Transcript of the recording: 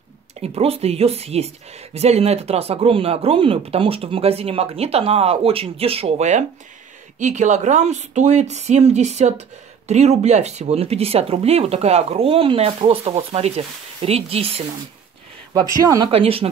И просто ее съесть. Взяли на этот раз огромную-огромную, потому что в магазине «Магнит» она очень дешевая. И килограмм стоит 73 рубля всего. На 50 рублей вот такая огромная, просто вот смотрите, редисина. Вообще она, конечно,